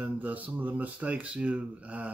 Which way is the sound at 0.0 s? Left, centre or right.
Right.